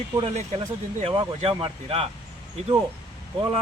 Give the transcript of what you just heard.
ಈ ಕೂಡಲೇ ಕೆಲಸದಿಂದ ಯಾವಾಗ ವಜಾ ಮಾಡ್ತೀರಾ? ಇದು ಕೋಲಾರ.